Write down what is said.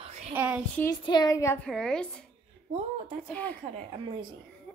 And she's tearing up hers. Well, that's how I cut it. I'm lazy.